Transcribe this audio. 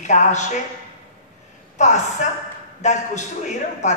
Efficace passa dal costruire un parco.